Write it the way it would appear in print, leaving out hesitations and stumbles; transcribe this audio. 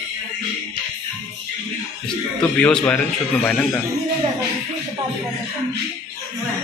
यस्तो बेहोस भएर पनि सुत्नु भएन नि त।